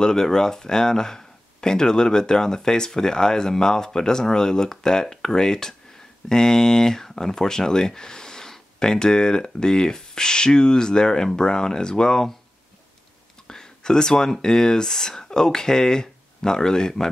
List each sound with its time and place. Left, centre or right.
0.0 s speech: centre
13.5 s a sound: left
14.4 s speech: left